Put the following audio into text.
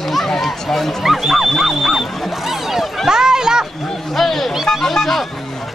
Baila!